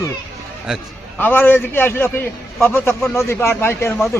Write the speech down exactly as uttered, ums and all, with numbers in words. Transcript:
আচ্ছা। আবার এদিকে আসলো কি কপোতাক্ষ নদী পার মাইকেল মধু।